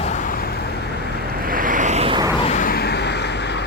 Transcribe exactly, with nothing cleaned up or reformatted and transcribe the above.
(no speech)